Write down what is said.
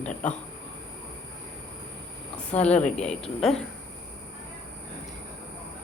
കേട്ടോ. മസാല റെഡി ആയിട്ടുണ്ട്.